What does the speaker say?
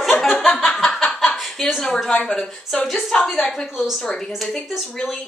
He doesn't know we're talking about him. So just tell me that quick little story, because I think this really